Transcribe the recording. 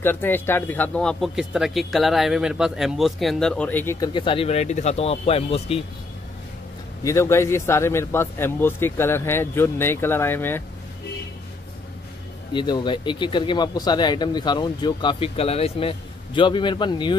करते हैं स्टार्ट, दिखाता हूँ आपको किस तरह के कलर आए हुए मेरे पास एम्बोस के अंदर, और एक एक करके सारी वैरायटी दिखाता हूँ आपको एम्बोस की। ये देखो गाइस, ये सारे मेरे पास एम्बोस के कलर हैं जो नए कलर आए हुए हैं। ये देखो गाइस, एक एक करके मैं आपको सारे आइटम दिखा रहा हूँ जो काफी कलर है इसमें, जो अभी मेरे पास न्यू।